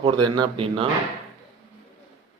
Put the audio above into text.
போகிறது என்ன அப்படின்னா,